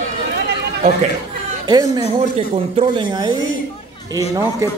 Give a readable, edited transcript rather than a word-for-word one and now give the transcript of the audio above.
Ok. Es mejor que controlen ahí y no que